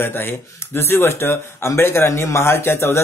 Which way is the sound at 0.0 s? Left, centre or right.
Left.